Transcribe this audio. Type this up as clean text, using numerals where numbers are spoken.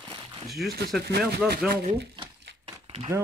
Juste cette merde là, 20 euros. 20